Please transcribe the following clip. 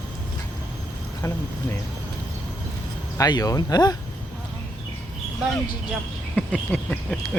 Alam mo ano yan? Ayon? Ha? Bungee jump.